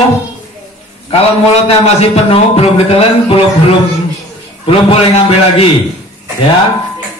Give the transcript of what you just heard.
Kalau mulutnya masih penuh, belum ditelan, belum boleh ngambil lagi, ya.